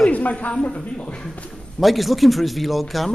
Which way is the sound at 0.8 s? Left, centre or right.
Left.